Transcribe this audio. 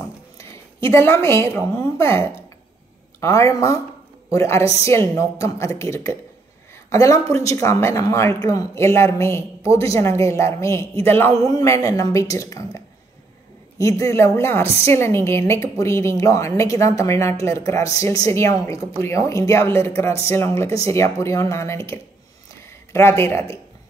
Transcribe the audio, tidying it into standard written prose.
இதெல்லாமே ரொம்ப ஆழமாக ஒரு அரசியல் நோக்கம் அதுக்கு இருக்குது. அதெல்லாம் புரிஞ்சுக்காம நம்ம ஆட்களும் எல்லாருமே, பொது ஜனங்க எல்லாருமே இதெல்லாம் உண்மைன்னு நம்பிட்டு இருக்காங்க. இதில் உள்ள அரசியலை நீங்கள் என்னைக்கு புரியுறீங்களோ அன்னைக்கு தான் தமிழ்நாட்டில் இருக்கிற அரசியல் சரியாக உங்களுக்கு புரியும், இந்தியாவில் இருக்கிற அரசியல் உங்களுக்கு சரியாக புரியும்னு நான் நினைக்கிறேன். ராதே ராதே.